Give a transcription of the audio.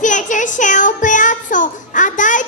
Świecie się obraco, a daj.